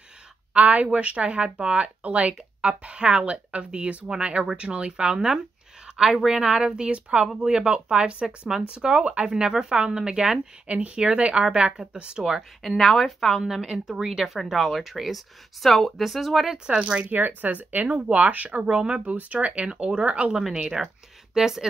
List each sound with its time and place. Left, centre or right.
0.5 s speech: right; by 10.5 s centre
10.7 s speech: right
12.6 s speech: centre
13.4 s speech: centre
16.4 s speech: centre
17.4 s speech: right
20.7 s speech: centre